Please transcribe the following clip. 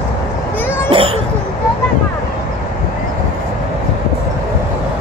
Biz onu tutunacağız ama.